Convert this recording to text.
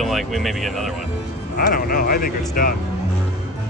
Like we maybe get another one. I don't know. I think it's done.